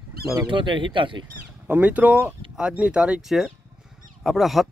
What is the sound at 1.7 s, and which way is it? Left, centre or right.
Speech, right.